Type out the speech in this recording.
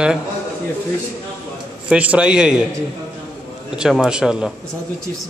है ये fish fry है ये जी। अच्छा माशाअल्लाह। साथ में चिप्स।